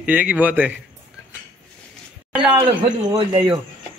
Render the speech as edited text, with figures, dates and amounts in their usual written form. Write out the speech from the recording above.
एक ही बहुत है। लाल खुद मोल लियो।